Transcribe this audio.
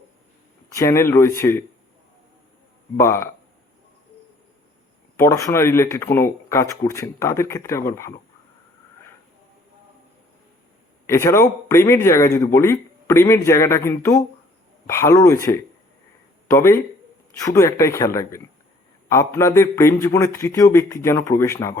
Channel রয়েছে বা পড়াশোনা রিলেটেড কোনো কাজ করছেন, তাদের ক্ষেত্রে আবার ভালো। এছাড়াও প্রেমের জায়গা যদি বলি, প্রেমের জায়গাটা কিন্তু ভালো রয়েছে। তবে শুধু একটাই খেয়াল রাখবেন, আপনাদের প্রেম জীবনে তৃতীয় ব্যক্তি যেন প্রবেশ না।